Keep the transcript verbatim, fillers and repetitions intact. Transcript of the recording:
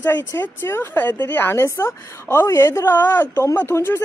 계좌이체 했죠? 애들이 안 했어? 어우, 얘들아, 엄마 돈 줄.